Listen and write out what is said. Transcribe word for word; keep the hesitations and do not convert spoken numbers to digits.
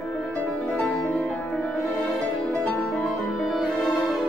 (no speech)